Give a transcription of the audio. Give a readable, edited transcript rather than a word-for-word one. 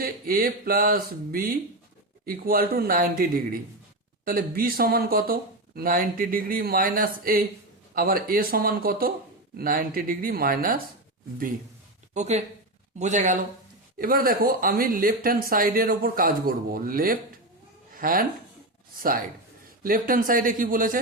A plus B equal to 90 degree, তাহলে B সমান কত? 90 degree minus এ। আবার এ সমান কত? 90 degree minus B. ওকে, বোঝা গেল। এবার দেখো, আমি লেফট হ্যান্ড সাইডের ওপর কাজ করব। Left hand side, left hand সাইডে কি বলেছে?